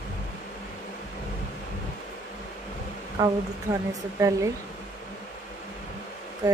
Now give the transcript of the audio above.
कावड़ उठाने से पहले।